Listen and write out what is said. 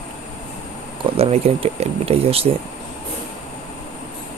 দাঁড়ান, এখানে একটা অ্যাডভার্টাইজ আসছে।